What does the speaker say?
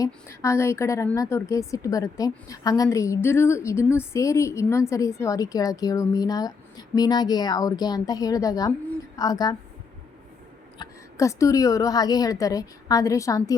ಆಗ ಈ ಕಡೆ ರಂಗನಾಥ್ ಅವ್ರಿಗೆ ಸಿಟ್ಟು ಬರುತ್ತೆ. ಹಾಗಂದ್ರೆ ಇದನ್ನು ಸೇರಿ ಇನ್ನೊಂದು ಸರಿ ಸಾರಿ ಕೇಳೋಕೆ ಹೇಳು ಮೀನಾಗೆ ಅವ್ರಿಗೆ ಅಂತ ಹೇಳಿದಾಗ, ಆಗ ಕಸ್ತೂರಿಯವರು ಹಾಗೆ ಹೇಳ್ತಾರೆ. ಆದರೆ ಶಾಂತಿ.